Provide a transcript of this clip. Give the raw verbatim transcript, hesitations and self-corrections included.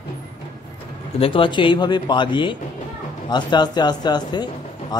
তো দেখতে পাচ্ছ এইভাবে পা দিয়ে আস্তে আস্তে আস্তে আস্তে।